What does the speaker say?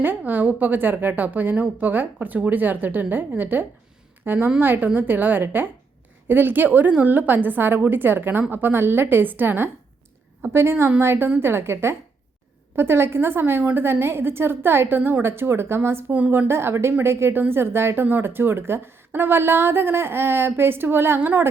ഉപ്പൊക്കെ ചേർക്കാം കേട്ടോ. അപ്പോൾ ഞാൻ ഉപ്പൊക്കെ കുറച്ചുകൂടി ചേർത്തിട്ടുണ്ട്. എന്നിട്ട് നന്നായിട്ടൊന്ന് തിള വരട്ടെ. ഇതിലേക്ക് ഒരു നുള്ളു പഞ്ചസാര കൂടി ചേർക്കണം. അപ്പോൾ നല്ല ടേസ്റ്റാണ്. അപ്പോൾ ഇനി നന്നായിട്ടൊന്ന് തിളക്കട്ടെ. അപ്പോൾ തിളയ്ക്കുന്ന സമയം കൊണ്ട് തന്നെ ഇത് ചെറുതായിട്ടൊന്ന് ഉടച്ചു കൊടുക്കാം. ആ സ്പൂൺ കൊണ്ട് അവിടെയും ഇവിടെയൊക്കെ ആയിട്ടൊന്ന് ചെറുതായിട്ടൊന്ന് ഉടച്ചു കൊടുക്കുക. അങ്ങനെ വല്ലാതെ അങ്ങനെ പേസ്റ്റ് പോലെ അങ്ങനെ.